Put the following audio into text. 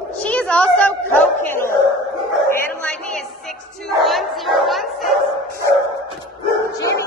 She is also co-kennel. Animal ID is 621016. Jenny.